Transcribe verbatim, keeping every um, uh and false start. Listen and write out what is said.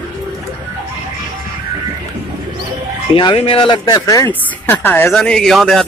यहाँ भी मेला लगता है फ्रेंड्स। ऐसा नहीं है कि गाँव देहात।